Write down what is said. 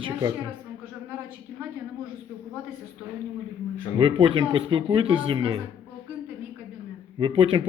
Чекати. Я ще раз вам кажу, в нарадчій кімнаті я не можу спілкуватися з сторонніми людьми. Ви потім Будь ласка, поспілкуєтесь зі мною? Будь ласка, покиньте мій кабінет. Ви потім.